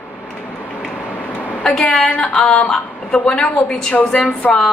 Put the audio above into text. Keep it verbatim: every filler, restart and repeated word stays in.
Again, um, the winner will be chosen from